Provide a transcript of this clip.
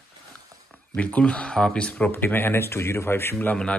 बिल्कुल आप इस प्रॉपर्टी में NH 205 Shimla Manali.